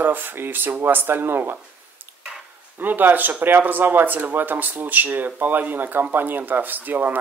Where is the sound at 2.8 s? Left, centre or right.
Right.